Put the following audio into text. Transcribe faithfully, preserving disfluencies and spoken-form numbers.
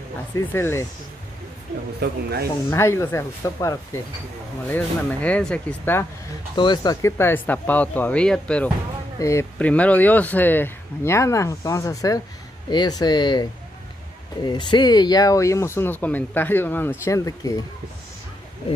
Así se le Se ajustó con nylon. Con nylon se ajustó para que, como le digo, es una emergencia. Aquí está todo esto, aquí está destapado todavía, pero eh, primero Dios, eh, mañana lo que vamos a hacer es, eh, eh, sí, ya oímos unos comentarios, hermano Chente, que